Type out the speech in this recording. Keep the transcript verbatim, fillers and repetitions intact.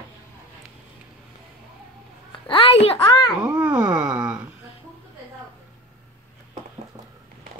Ah, you are. Ah.